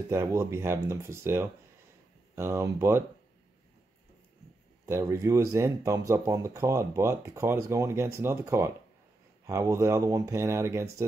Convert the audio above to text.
I will be having them for sale. But the review is in. Thumbs up on the card. But the card is going against another card. How will the other one pan out against this?